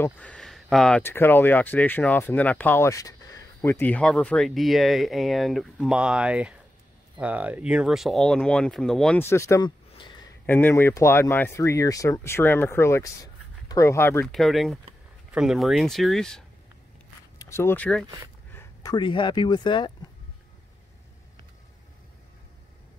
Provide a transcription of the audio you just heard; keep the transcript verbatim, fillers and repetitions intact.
Uh, to cut all the oxidation off, and then I polished with the Harbor Freight D A and my uh, Universal All-in-One from the One system. And then we applied my three-year Ceramacrylics Pro Hybrid coating from the Marine Series. So it looks great. Pretty happy with that.